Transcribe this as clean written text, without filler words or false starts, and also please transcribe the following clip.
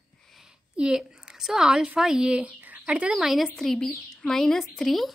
A. So alpha A. அடுத்தது minus 3b, minus 3.